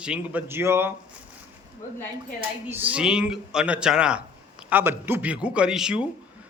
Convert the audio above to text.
સિંગ ભજીયો, સિંગ અને ચણા, આ બધું ભેગું કરીશું.